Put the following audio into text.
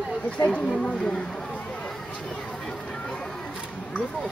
Essaye du moment.